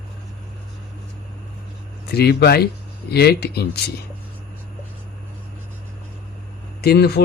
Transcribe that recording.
3/8 inch. 3 foot.